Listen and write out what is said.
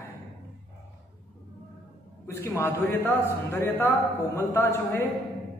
उसकी माधुर्यता, सौंदर्यता, कोमलता जो है।